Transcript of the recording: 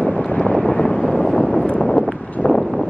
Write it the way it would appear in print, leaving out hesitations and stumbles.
(no speech)